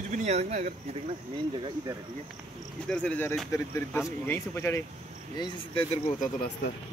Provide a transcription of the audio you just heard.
कुछ भी नहीं याद रखना, अगर ये देखना मेन जगह इधर है, ठीक है, इधर से ले जा रहे इधर इधर इधर, हम यहीं से ऊपर चढ़े, यहीं से सीधा इधर को होता तो रास्ता।